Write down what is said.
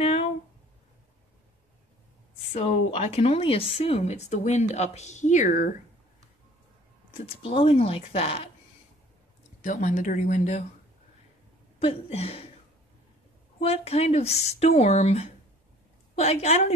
Now. So I can only assume it's the wind up here that's blowing like that. Don't mind the dirty window. But what kind of storm? Well, I don't